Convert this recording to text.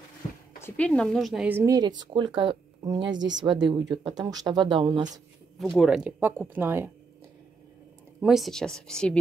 Теперь нам нужно измерить, сколько у меня здесь воды уйдет, потому что вода у нас в городе покупная. Мы сейчас все.